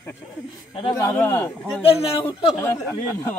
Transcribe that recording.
ଏଟା ମାରୁଆ। ଯେତେ ନା। ଏଟା କ୍ଲିନ୍।